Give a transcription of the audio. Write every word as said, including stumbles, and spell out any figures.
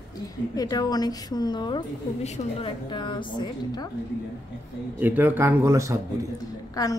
এটাও অনেক সুন্দর, খুবই সুন্দর একটা সেট। এটা এটা কান গলা সাত ভরি। কান।